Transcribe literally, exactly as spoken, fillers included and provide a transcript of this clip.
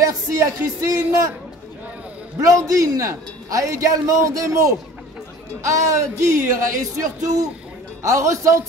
Merci à Christine. Blandine a également des mots à dire et surtout à ressentir.